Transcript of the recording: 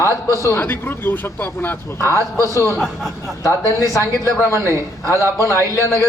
आजपासून अधिकृत घेऊ शकतो आपण आजपासून. आजपासून तात्यांनी सांगितल्याप्रमाणे आज आपण अहिल्यानगर.